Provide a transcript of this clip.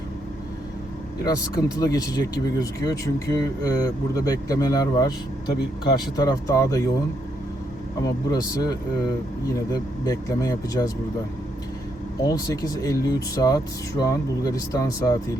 Biraz sıkıntılı geçecek gibi gözüküyor çünkü burada beklemeler var. Tabii karşı taraf daha da yoğun ama burası yine de bekleme yapacağız burada. 18.53 saat şu an Bulgaristan saatiyle.